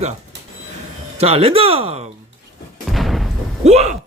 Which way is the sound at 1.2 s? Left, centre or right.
Right.